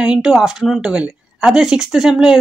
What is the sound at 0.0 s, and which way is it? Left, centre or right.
Speech, centre.